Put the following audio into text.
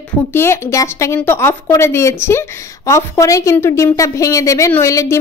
ফুটিয়ে গ্যাসটা কিন্তু অফ করে দিয়েছি। অফ করে কিন্তু ডিমটা ভেঙে দেবে, নইলে ডিম।